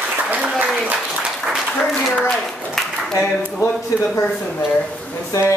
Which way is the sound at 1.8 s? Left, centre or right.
Centre.